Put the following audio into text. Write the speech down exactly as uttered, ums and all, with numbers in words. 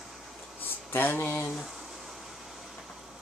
Stunning.